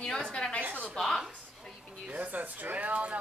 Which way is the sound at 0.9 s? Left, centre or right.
Centre.